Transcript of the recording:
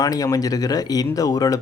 காணி அமைஞ்சிருக்கிற இந்த ஊரளவு.